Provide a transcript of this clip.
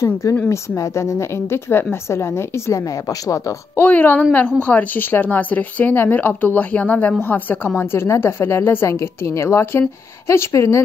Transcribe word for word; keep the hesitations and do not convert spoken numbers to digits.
Bütün gün mis mədəninə endik və məsələni izləməyə başladıq. O, İranın mərhum Xarici İşlər Naziri Hüseyn Əmir Abdullahyana və mühafizə komandirinə dəfələrlə zəng etdiyini, lakin heç birinin